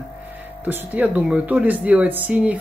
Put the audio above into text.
То есть вот я думаю, то ли сделать синий.